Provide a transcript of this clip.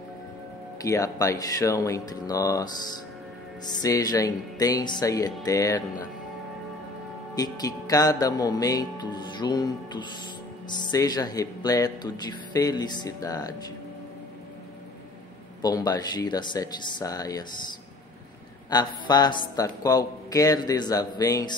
Que a paixão entre nós seja intensa e eterna, e que cada momento juntos seja repleto de felicidade. Pombagira Sete Saias, afasta qualquer desavença.